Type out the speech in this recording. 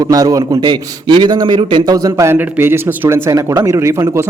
అనుకుంటే ఈ విధంగా మీరు 10,500 పే చేసిన స్టూడెంట్స్ అయినా కూడా మీరు రీఫండ్ కోసం.